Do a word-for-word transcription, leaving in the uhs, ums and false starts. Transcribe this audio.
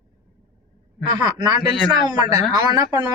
ஆஹா, நான் டென்ஷன் ஆக மாட்டேன். அவன் என்ன பண்ணுவான்?